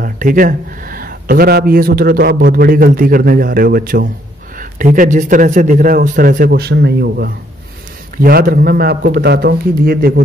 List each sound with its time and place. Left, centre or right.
0.0 s speech: right